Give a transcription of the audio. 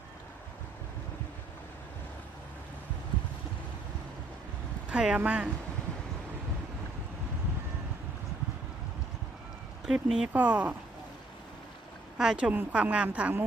ไคอาม่า คลิปนี้ก็ พาชมความงามทาง